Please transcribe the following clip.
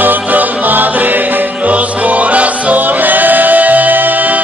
Nosotros, madre, los corazones.